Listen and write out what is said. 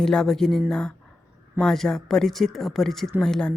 महिला भगिनींना, माझ्या परिचित अपरिचित महिलांना.